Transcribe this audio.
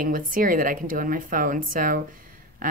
With Siri that I can do on my phone. So.